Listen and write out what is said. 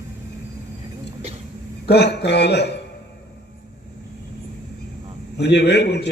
कः काल म्हणजे वेळ कोणची?